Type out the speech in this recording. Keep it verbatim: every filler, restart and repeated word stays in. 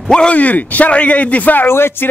Wuxuu yidhi sharcigay difaac uga jira.